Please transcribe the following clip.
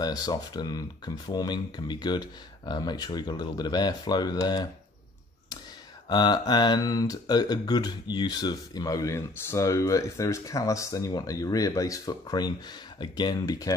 They're soft and conforming, can be good. Make sure you've got a little bit of airflow there. And a good use of emollients. So if there is callus, then you want a urea-based foot cream. Again, be careful.